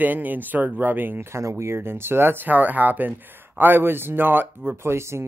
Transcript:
Thin and started rubbing kind of weird, and so that's how it happened. I was not replacing